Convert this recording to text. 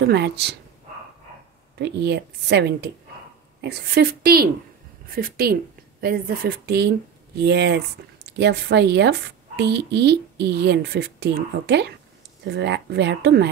To match to year 70. Next 15. 15. Where is the 15? Yes, FIFTEEN, 15. Okay, so we have to match.